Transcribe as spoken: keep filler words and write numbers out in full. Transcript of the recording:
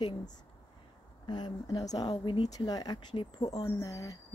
Things. Um, and I was like, oh, we need to like actually put on there.